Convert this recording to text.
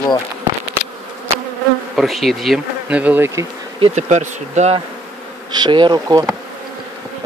Прохід їм невеликий. І тепер сюди широко.